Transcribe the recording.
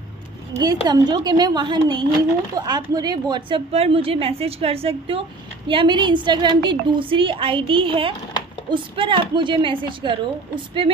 ये समझो कि मैं वहाँ नहीं हूँ, तो आप मुझे व्हाट्सएप पर मुझे मैसेज कर सकते हो, या मेरी इंस्टाग्राम की दूसरी आईडी है उस पर आप मुझे मैसेज करो, उस पर मैं।